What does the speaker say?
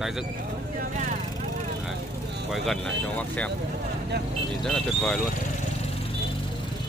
Tái dựng. Đấy, quay gần lại cho bác xem, nhìn rất là tuyệt vời luôn.